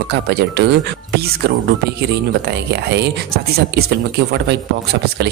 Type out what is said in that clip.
का बजट 20 करोड़ रुपए की रेंज में बताया गया है। साथ ही साथ इस फिल्म के world wide box office.